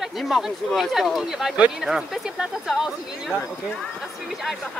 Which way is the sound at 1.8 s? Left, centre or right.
Centre.